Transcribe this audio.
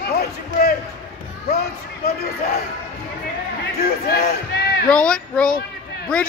Punch and bridge. Run to his head. To his head. Roll it, roll. Bridge.